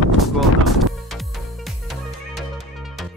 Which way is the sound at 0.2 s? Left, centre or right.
Centre.